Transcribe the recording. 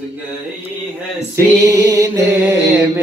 गई है सीने।